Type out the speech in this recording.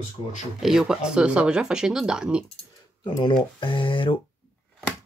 Scotch. E io qua stavo già facendo danni. No, no, no, ero.